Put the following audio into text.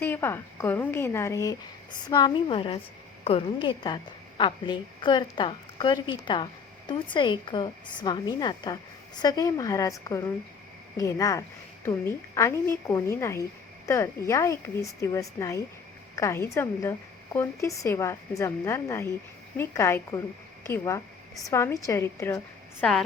सेवा करून घेणारे हे स्वामी महाराज करून घेतात. आपले करता करविता तूच एक स्वामीनाथा. सगळे महाराज करून घेणार. तुम्ही आणि मी कोणी नाही. तर या 21 दिवस नाही काही जमलं, कोणतीच सेवा जमणार नाही, मी काय करू? किंवा स्वामी चरित्र सार.